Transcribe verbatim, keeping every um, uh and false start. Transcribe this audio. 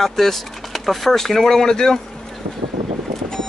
This. But first, you know what I want to do?